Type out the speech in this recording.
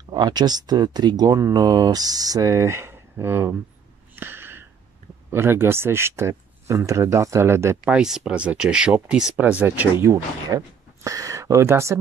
Acest trigon se regăsește între datele de 14 și 18 iunie. De asemenea,